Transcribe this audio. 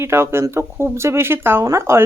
কিন্তু খুব যে বেশি তাও না।